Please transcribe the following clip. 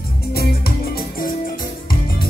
(no speech)